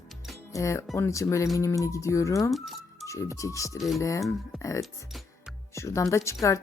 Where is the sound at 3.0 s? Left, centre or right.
Left.